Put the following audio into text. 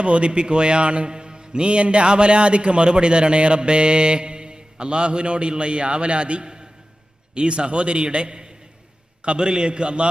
ബോധിപ്പിക്കുകയാണ്. നീ എന്റെ ആവലാതിക്ക് മറുപടി തരണേ റബ്ബേ. അള്ളാഹുവിനോടുള്ള ഈ ആവലാതി ഈ സഹോദരിയുടെ ഖബറിലേക്ക്.